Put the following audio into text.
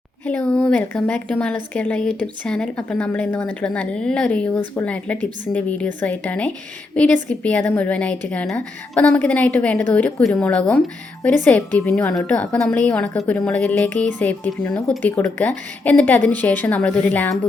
Hello, welcome back to Malu's Kerala YouTube channel. അപ്പോൾ നമ്മൾ ഇന്ന് വന്നിട്ടുള്ള നല്ലൊരു യൂസ്ഫുൾ ആയിട്ടുള്ള ടിപ്സിന്റെ വീഡിയോസുമായിട്ടാണ്. വീഡിയോ സ്കിപ്പ് ചെയ്യാതെ മുഴുവനായിട്ട് കാണുക. അപ്പോൾ നമുക്കിതിനായിട്ട് വേണ്ടത് ഒരു കുരുമുളകും ഒരു സേഫ്റ്റി പിന്നുമാണ് കേട്ടോ. അപ്പോൾ നമ്മൾ ഈ ഉണക്ക കുരുമുളകിലേക്ക് ഈ സേഫ്റ്റി പിന്നൊന്ന് കുത്തി കൊടുക്കുക. എന്നിട്ട് അതിന് ശേഷം നമ്മളിതൊരു ലാമ്പ്